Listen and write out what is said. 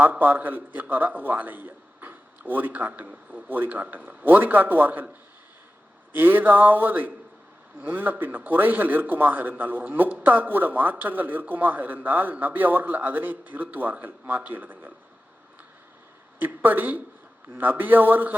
பார்ப்பார்கள். இக்ரஅஹு அலைய, ஓதி காட்டுங்கள், ஓதி காட்டுங்கள், ஓதி காட்டுவார்கள். ஏதாவது முன்ன பின்ன குறைகள் இருக்குமாக இருந்தால், ஒரு நுக்தா கூட மாற்றங்கள் இருக்குமாக இருந்தால் நபி அவர்கள் அதனை திருத்துவார்கள், மாற்றி எழுதுங்கள். இப்படி நபி அவர்கள்.